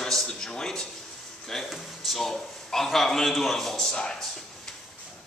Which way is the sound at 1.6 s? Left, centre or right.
Centre.